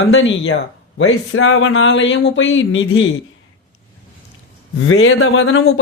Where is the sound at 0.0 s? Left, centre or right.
Left.